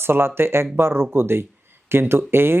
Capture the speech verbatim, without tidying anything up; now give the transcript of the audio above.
সলাতে একবার রুকু দেই, কিন্তু এই।